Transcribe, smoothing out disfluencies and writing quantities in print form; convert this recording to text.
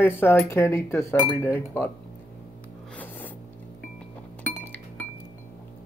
I said I can't eat this every day, but.